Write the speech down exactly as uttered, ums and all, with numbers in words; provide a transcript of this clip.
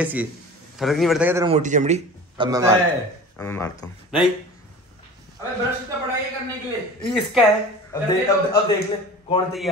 इसकी फर्क नहीं पड़ता क्या तेरा मोटी चमड़ी? अब मैं मार अब मैं मारता हूँ। नहीं अबे ब्रश तो पड़ा है करने के लिए। इसका है। अब देख अब, अब देख ले कौन तैयार।